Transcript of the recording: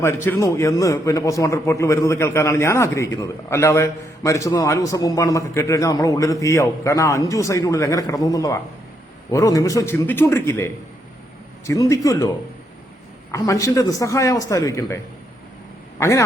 മരിച്ചിരുന്നു എന്ന് പിന്നെ പോസ്റ്റ്മോർട്ടം റിപ്പോർട്ടിൽ വരുന്നത് കേൾക്കാനാണ് ഞാൻ ആഗ്രഹിക്കുന്നത്. അല്ലാതെ മരിച്ചത് 4 ദിവസം മുമ്പാണെന്നൊക്കെ കേട്ട് കഴിഞ്ഞാൽ നമ്മളെ ഉള്ളിൽ തീയാവും. കാരണം ആ 5 ദിവസം അതിന്റെ ഉള്ളിൽ എങ്ങനെ കിടന്നു എന്നുള്ളതാണ്. ഓരോ നിമിഷവും ചിന്തിച്ചുകൊണ്ടിരിക്കില്ലേ? ചിന്തിക്കുമല്ലോ. ആ മനുഷ്യന്റെ നിസ്സഹായാവസ്ഥ ആലോചിക്കണ്ടേ? അങ്ങനെ.